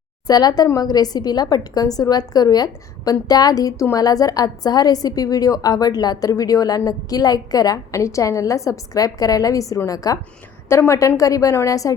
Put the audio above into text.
चला तर मग रेसिपीला पटकन सुरुवात करूयात. पण त्याआधी तुम्हाला जर आजचा हा रेसिपी व्हिडिओ आवडला तर व्हिडिओला नक्की लाईक करा आणि चॅनलला सबस्क्राईब करायला विसरू नका. तर मटण करी बनवण्यासाठी.